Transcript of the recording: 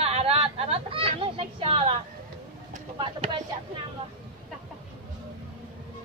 អារ៉ាត់អារ៉ាត់ទៅខាងនោះដាច់ខ្យល់ពិបាកទៅពេទ្យចាក់ថ្នាំនោះ។